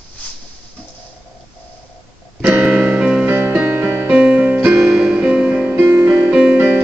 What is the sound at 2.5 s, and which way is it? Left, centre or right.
Music, centre.